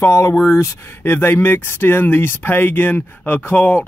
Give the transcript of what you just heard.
Followers if they mixed in these pagan occult.